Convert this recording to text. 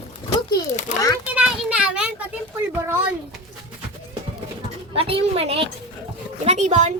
Cookie. Ayun ang kinain namin, pati yung pulburon. Pati yung mani. Di ba, Tibon?